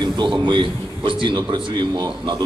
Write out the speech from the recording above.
Крім того, ми постійно працюємо над